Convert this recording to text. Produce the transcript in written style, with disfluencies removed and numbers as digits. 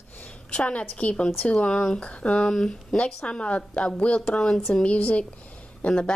Try not to keep them too long. Next time I will throw in some music in the back.